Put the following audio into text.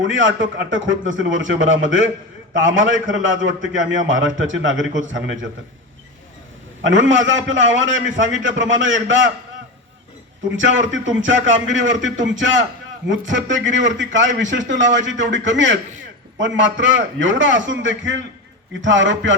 कोणी अटक अटक होत नसेल वर्षभरामध्ये, तर आम्हालाही खरं लाज वाटते की आम्ही या महाराष्ट्राचे नागरिक आहोत सांगण्याची आता. आणि म्हणून माझं आपल्याला आव्हान आहे, मी सांगितल्याप्रमाणे एकदा तुमच्यावरती, तुमच्या कामगिरीवरती, तुमच्या मुत्सद्देगिरीवरती काय विशेषण लावायची तेवढी कमी आहेत, पण मात्र एवढं असून देखील इथं आरोपी.